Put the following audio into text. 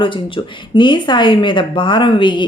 ఆలోచించు. నీ సాయి మీద భారం వెయ్యి.